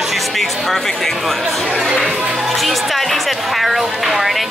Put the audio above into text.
She speaks perfect English. She studies at Harrow Horn and